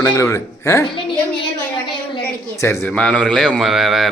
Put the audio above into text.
வண்ணங்களை ஆ? சரி சரி மாணவர்களே.